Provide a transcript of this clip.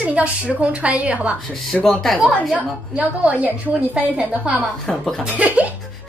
视频叫时空穿越，好不好？是时光带走了什么？你要跟我演出你3年前的话吗？不可能。